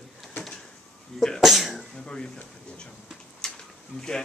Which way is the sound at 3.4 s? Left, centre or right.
Centre.